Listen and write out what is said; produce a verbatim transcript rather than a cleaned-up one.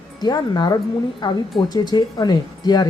ત્યાં નારદ મુનિ આવી પહોંચે છે અને ત્યારે.